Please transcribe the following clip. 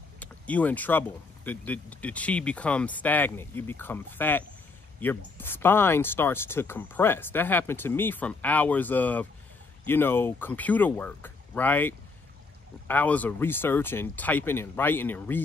You in trouble. The chi becomes stagnant. You become fat. Your spine starts to compress. That happened to me from hours of, you know, computer work, right? Hours of research and typing and writing and reading.